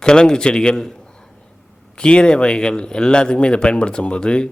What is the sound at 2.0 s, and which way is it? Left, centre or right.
A man's voice, centre.